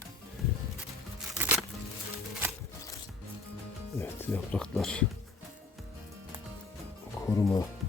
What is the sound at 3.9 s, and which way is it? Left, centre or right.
Music, centre.